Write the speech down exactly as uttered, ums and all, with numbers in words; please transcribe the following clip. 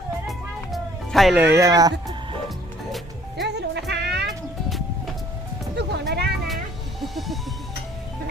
ใช่เลยใช่ไหม เดี๋ยวสนุกนะคะ ทุกของดาด้านะ